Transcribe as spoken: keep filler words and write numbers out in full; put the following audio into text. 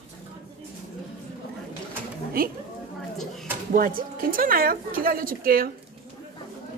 응? 뭐하지? 괜찮아요. 기다려줄게요.